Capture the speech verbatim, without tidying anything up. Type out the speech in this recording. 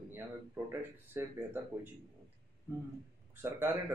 दुनिया में प्रोटेस्ट से बेहतर कोई चीज़ नहीं होती। हम्म। सरकारें।